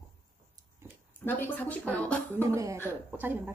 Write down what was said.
나도 이거 사고 싶어요. 내일 모레 그 꽃차리면.